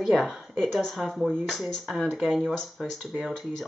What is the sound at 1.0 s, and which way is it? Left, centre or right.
Speech, centre.